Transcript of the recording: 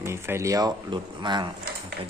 มีไฟเลี้ยวหลุดมั่งไฟ